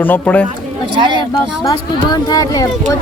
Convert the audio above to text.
ન પડે? જ્યારે બાષ્પીભવન થાય એટલે.